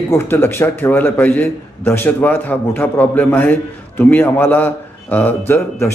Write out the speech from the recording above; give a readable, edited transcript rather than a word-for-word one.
एक गोष्ट लक्षात ठेवायला पाहिजे, दहशतवाद हा मोठा प्रॉब्लेम आहे. तुम्ही आम्हाला जर दहशत